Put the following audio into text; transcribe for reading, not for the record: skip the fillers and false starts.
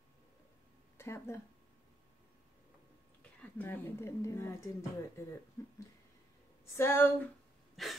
Tap the. God No, it didn't do it. No, it didn't do it, did it? So.